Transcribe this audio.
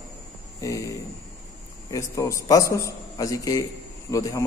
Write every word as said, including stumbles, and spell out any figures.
eh, estos pasos, así que los dejamos.